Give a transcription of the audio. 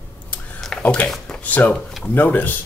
Okay, so notice.